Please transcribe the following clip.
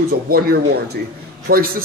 A 1-year warranty. Price to